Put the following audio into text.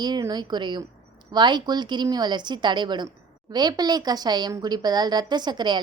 ஈறு நோய் குறையும். வாய்க்குள் கிருமி வளர்ச்சி தடைபடும். வேப்பிலை கஷாயம் குடிப்பதால் இரத்த சர்க்கரை.